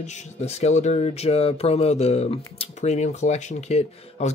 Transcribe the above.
The Skeledirge promo, the premium collection kit.